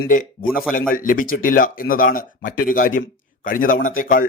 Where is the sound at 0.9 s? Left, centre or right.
Left.